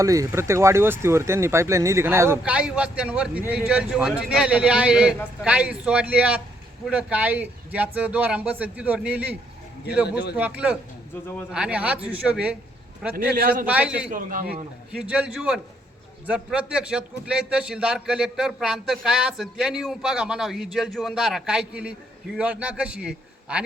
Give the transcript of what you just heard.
चालू आहे. प्रत्येक वाडी वस्तीवर त्यांनी पाईपलाईन नेली का नाही अजून? अहो, काही वस्त्यांवरती ती जलजीवनची नेलेली आहे, काही सोडली आत पुढं, काही ज्याचं दोराम बसल तिथवर नेली, तिथं भूस ठोकलं आणि हाच हिशोब आहे. प्रत्यक्षात पाहिली ही जलजीवन जर प्रत्यक्षात कुठल्याही तहसीलदार, कलेक्टर, प्रांत काय असेल त्यांनी येऊन बघा म्हणावं, ही जलजीवन धारा काय केली, ही योजना कशी आहे आणि.